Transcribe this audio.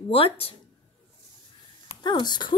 What? That was cool.